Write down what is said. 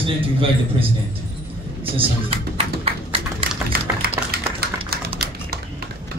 To invite the president. Say something.